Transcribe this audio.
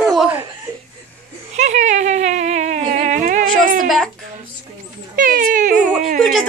Show us the back. Who did